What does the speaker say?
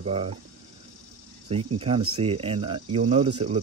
So you can kind of see it, and you'll notice it looks